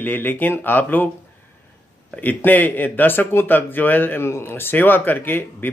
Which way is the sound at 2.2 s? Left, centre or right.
Left.